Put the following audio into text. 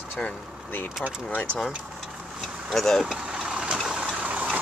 Turn the parking lights on, or the